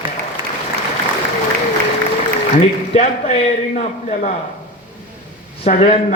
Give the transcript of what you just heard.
आणि त्या तयारीनं आपल्याला सगळ्यांना.